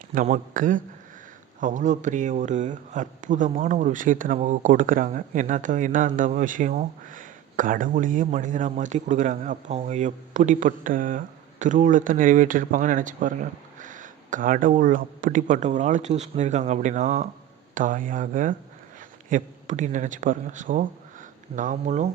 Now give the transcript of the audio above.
நமக்கு அவ்வளோ பெரிய ஒரு அற்புதமான ஒரு விஷயத்தை நமக்கு கொடுக்குறாங்க. என்ன அந்த விஷயம்? கடவுளையே மனிதனாக மாற்றி கொடுக்குறாங்க. அப்போ அவங்க எப்படிப்பட்ட திருவுளத்தை நிறைவேற்றிருப்பாங்கன்னு நினச்சி பாருங்கள். கடவுள் அப்படிப்பட்ட ஒரு ஆளை சூஸ் பண்ணியிருக்காங்க அப்படின்னா தாயாக எப்படி நினச்சி பாருங்கள். ஸோ நாமளும்.